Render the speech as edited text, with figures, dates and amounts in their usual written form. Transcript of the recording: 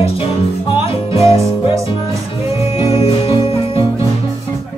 On this Christmas Day.